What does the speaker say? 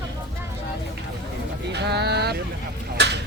สวัสดีครับ